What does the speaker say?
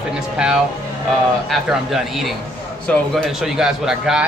MyFitnessPal after I'm done eating. So we'll go ahead and show you guys what I got.